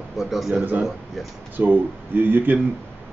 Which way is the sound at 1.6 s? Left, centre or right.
Right.